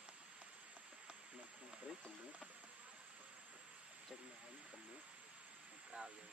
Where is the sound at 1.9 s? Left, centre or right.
Centre.